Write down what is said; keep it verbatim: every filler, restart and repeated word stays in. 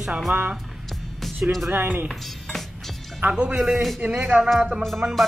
Sama silindernya ini. Aku pilih ini karena teman-teman.